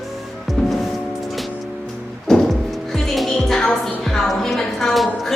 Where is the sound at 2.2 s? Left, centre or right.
Centre.